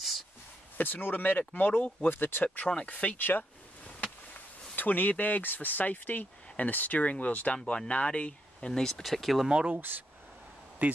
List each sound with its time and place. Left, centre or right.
0.7 s speech: left
3.2 s speech: left
4.7 s speech: left; by 9.5 s centre
9.7 s speech: right